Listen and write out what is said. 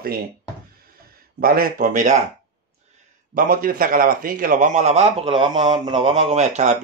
¿Vale? Pues mirad, vamos a utilizar calabacín, que lo vamos a lavar porque lo vamos a comer hasta la.